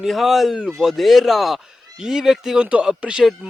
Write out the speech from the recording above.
ನಿಹಾಲ್ ವಧೇರಾ. ಈ ವ್ಯಕ್ತಿಗಂತೂ ಅಪ್ರಿಷಿಯೇಟ್.